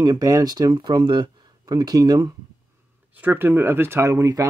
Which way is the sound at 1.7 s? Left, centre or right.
Right.